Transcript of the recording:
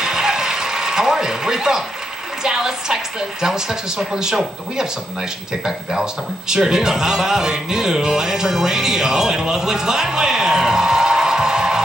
How are you? Where are you from? Dallas, Texas. Dallas, Texas. Welcome to the show. We have something nice you can take back to Dallas, don't we? Sure do. How about a new Lantern radio and lovely flatware?